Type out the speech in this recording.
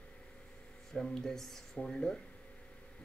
From this folder.